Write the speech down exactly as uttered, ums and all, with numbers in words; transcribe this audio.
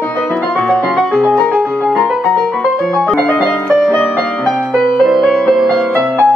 (no speech)